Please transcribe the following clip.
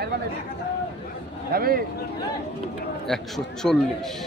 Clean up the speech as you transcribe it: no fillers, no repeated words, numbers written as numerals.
140।